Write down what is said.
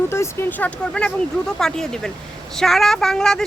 দ্রুত স্ক্রিনশট করবেন এবং দ্রুত পাঠিয়ে দিবেন। সারা বাংলাদেশ।